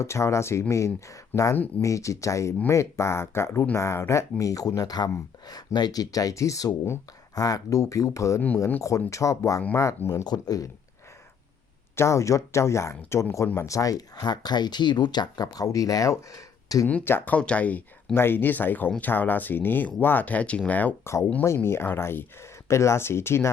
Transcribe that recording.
ชาวราศีมีนนั้นมีจิตใจเมตตากรุณาและมีคุณธรรม ในจิตใจที่สูง หากดูผิวเผินเหมือนคนชอบวางมาดเหมือนคนอื่น เจ้ายศเจ้าอย่างจนคนหมั่นไส้ หากใครที่รู้จักกับเขาดีแล้ว ถึงจะเข้าใจในนิสัยของชาวราศีนี้ว่าแท้จริงแล้วเขาไม่มีอะไร เป็นราศีที่น่า